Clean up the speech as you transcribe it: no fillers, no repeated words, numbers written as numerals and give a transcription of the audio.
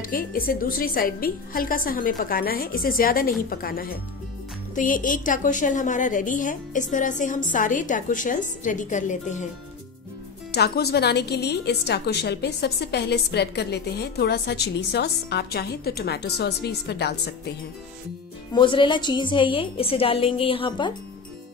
के इसे दूसरी साइड भी हल्का सा हमें पकाना है, इसे ज्यादा नहीं पकाना है। तो ये एक टाको शेल हमारा रेडी है। इस तरह से हम सारे टाको शेल्स रेडी कर लेते हैं। टाकोस बनाने के लिए इस टाको शेल पे सबसे पहले स्प्रेड कर लेते हैं थोड़ा सा चिली सॉस। आप चाहें तो टोमेटो सॉस भी इस पर डाल सकते हैं। मोज़रेला चीज है ये, इसे डाल लेंगे यहाँ पर।